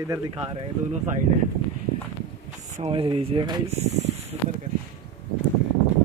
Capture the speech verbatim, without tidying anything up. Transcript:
इधर दिखा रहे हैं, दोनों साइड है, समझ लीजिए गाइस। ऊपर कर।